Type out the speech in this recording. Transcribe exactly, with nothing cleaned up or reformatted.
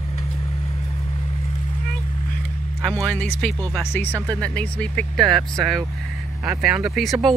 I'm one of these people, if I see something that needs to be picked up, so I found a piece of board.